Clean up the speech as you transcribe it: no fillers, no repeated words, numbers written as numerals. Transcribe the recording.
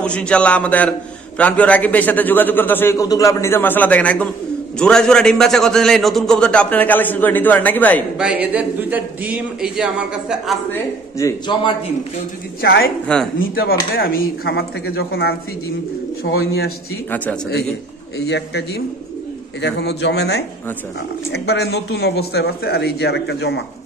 অবশ্যই ইনশাআল্লাহ আমাদের প্রাণপ্রিয় রাকিব ভাইয়ের সাথে যোগাযোগ করে দর্শক এই কবুতরগুলো আপনি নিজের মশলা দেখেন, একদম জোড়া জোড়া ডিম বাচ্চা কথা নিলে নতুন কবুতরটা আপনারা কালেকশন করে নিতে পারেন নাকি ভাই? ভাই এদের দুইটা ডিম এই যে আমার কাছে আছে, জমা ডিম, কেউ যদি চায় নিতে পারবে। আমি খামার থেকে যখন আনছি ডিম সহ নিয়ে আসছি। আচ্ছা আচ্ছা, এই যে একটা ডিম, এটা এখনো জমে নাই, আচ্ছা একবারে নতুন অবস্থায় আছে। আর এই যে আরেকটা জমা।